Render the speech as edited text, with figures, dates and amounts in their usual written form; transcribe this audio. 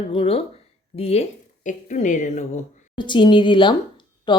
গুঁড়ো দিয়ে একটু নেড়ে নেব। চিনি দিলাম।